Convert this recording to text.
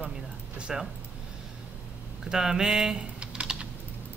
합니다. 됐어요. 그 다음에.